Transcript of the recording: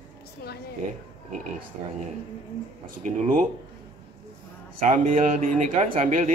Setengahnya. Oke, setengahnya. Masukin dulu. Sambil diinikan, sambil.